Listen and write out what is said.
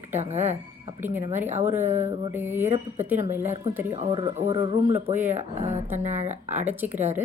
அப்படிங்கிற மாதிரி அவருடைய இறப்பு பற்றி நம்ம எல்லாருக்கும் தெரியும். அவர் ஒரு ரூமில் போய் தன்னை அடைச்சிக்கிறாரு.